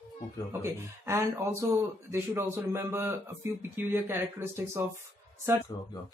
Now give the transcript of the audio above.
Okay. And also they should also remember a few peculiar characteristics of such.